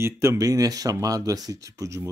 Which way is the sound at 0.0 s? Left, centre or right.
Right.